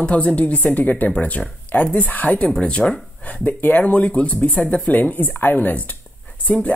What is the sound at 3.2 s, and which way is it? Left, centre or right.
Speech, left.